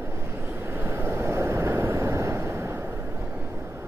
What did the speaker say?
(no speech)